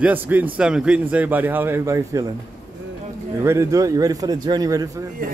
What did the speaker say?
Yes, greetings, family. Greetings, everybody. How everybody feeling? You ready to do it? You ready for the journey? Ready for it?